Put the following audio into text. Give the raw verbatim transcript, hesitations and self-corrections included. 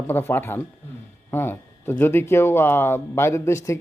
আপনারা পাঠান। হ্যাঁ, তো যদি কেউ বাইরের দেশ থেকে।